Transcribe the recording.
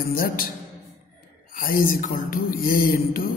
That I is equal to A into.